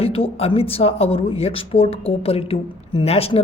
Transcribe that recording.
ಅರಿತು ಅಮಿತ್ ಶಾ ಅವರು export cooperative national.